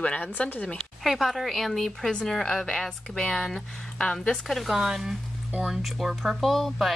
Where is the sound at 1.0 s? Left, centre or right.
Centre.